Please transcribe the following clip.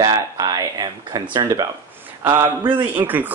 That I am concerned about. Really, in conclusion,